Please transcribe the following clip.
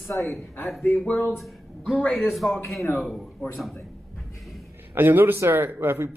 Site at the world's greatest volcano or something. And you'll notice there, if we